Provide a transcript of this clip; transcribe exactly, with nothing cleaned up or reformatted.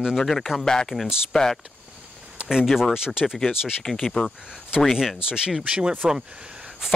And then they're gonna come back and inspect and give her a certificate so she can keep her three hens. So she, she went from